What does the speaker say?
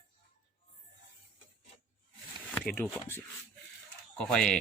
เทสดูก่อนสิ ก็ค่อย